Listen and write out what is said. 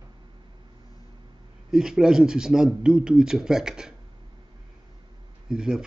Its presence is not due to its effect. It is a